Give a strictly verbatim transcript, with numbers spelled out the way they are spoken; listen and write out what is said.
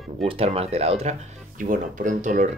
gustar más de la otra. Y bueno, pronto lo